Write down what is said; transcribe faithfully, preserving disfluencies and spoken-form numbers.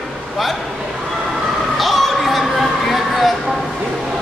What? Oh, do you have your, do you have your, uh,